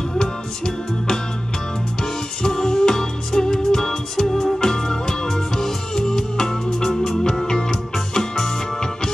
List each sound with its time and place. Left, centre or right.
0.2 s music: centre
2.4 s music: centre